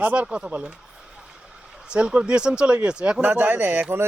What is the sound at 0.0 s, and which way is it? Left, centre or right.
Speech, right.